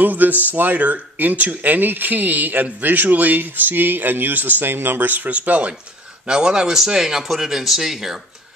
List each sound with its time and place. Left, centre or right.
0.0 s speech: right
6.2 s speech: centre